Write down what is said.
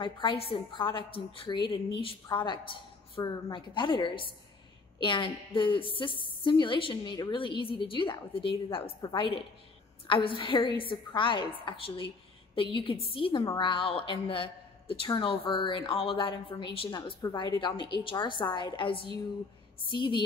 My price and product and create a niche product for my competitors. And the simulation made it really easy to do that with the data that was provided. I was very surprised, actually, that you could see the morale and the turnover and all of that information that was provided on the HR side as you see the